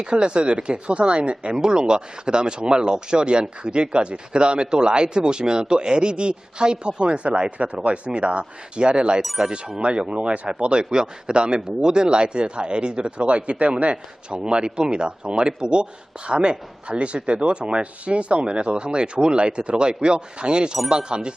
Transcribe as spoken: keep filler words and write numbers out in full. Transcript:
클래스에도 이렇게 솟아나 있는 엠블럼과 그 다음에 정말 럭셔리한 그릴까지, 그 다음에 또 라이트 보시면 또 LED high performance 라이트가 들어가 있습니다. DRL 라이트까지 정말 영롱하게 잘 뻗어 있고요. 그 다음에 모든 라이트들 다 엘이디로 들어가 있기 때문에 정말 이쁩니다. 정말 이쁘고 밤에 달리실 때도 정말 시인성 면에서도 상당히 좋은 라이트 들어가 있고요. 당연히 전방 감지.